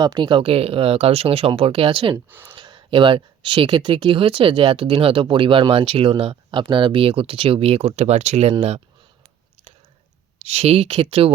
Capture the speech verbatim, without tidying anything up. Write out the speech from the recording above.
আপনি কাউকে কারোর সঙ্গে সম্পর্কে আছেন, এবার সেক্ষেত্রে কী হয়েছে যে এতদিন হয়তো পরিবার মানছিল না, আপনারা বিয়ে করতে চেয়েও বিয়ে করতে পারছিলেন না, সেই ক্ষেত্রেও।